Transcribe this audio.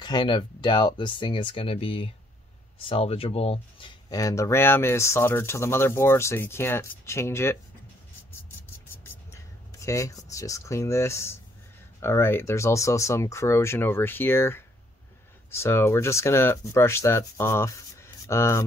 Kind of doubt this thing is going to be salvageable. And the RAM is soldered to the motherboard, so you can't change it. Okay, let's just clean this. All right, there's also some corrosion over here. So we're just gonna brush that off.